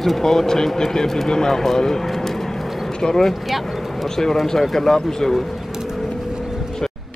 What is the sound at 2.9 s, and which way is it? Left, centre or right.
Speech, centre.